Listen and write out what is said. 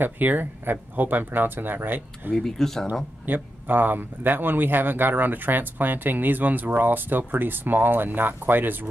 Up here, I hope I'm pronouncing that right. Baby Gusano. Yep. That one we haven't got around to transplanting. These ones were all still pretty small and not quite as